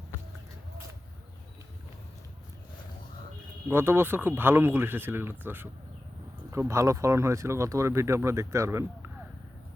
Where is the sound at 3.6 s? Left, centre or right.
Centre.